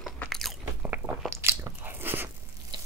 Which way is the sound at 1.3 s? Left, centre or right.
Right.